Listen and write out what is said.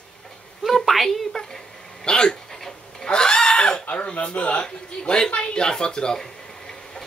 Little baby. No! I remember that. Wait, yeah, I fucked it up.